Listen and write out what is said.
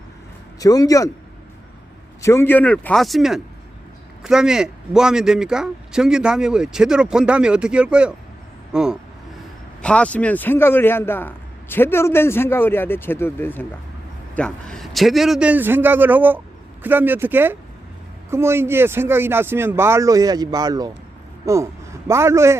정견을 봤으면 그 다음에 뭐 하면 됩니까? 정견 다음에 뭐예요? 제대로 본 다음에 어떻게 할 거예요? 봤으면 생각을 해야 한다. 제대로 된 생각을 해야 돼. 제대로 된 생각. 자, 제대로 된 생각을 하고 그 다음에 어떻게? 그 뭐 이제 생각이 났으면 말로 해야지, 말로. 말로 해.